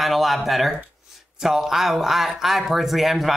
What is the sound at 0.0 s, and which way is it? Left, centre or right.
Speech, centre.